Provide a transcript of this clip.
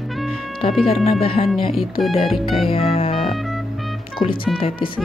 Tapi karena bahannya itu dari kayak kulit sintetis.